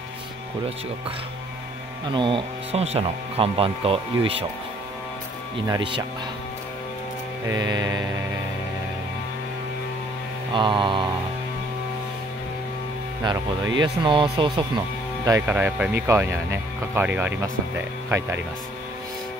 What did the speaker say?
これは違うか。孫社の看板と由緒、稲荷社。なるほど。家康の曽祖父の代からやっぱり三河にはね、関わりがありますので書いてあります。